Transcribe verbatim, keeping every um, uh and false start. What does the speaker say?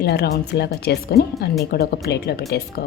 ఇలా రౌండ్స్ లాగా చేసుకొని అన్నీ కూడా ఒక ప్లేట్లో పెట్టేసుకోవాలి.